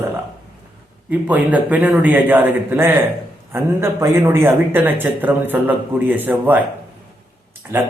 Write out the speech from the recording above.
இப்போ இந்த பெண்ணினுடைய ஜாதகத்தில் அந்த பையனுடைய அவிட்ட நட்சத்திரம் சொல்லக்கூடிய செவ்வாய்.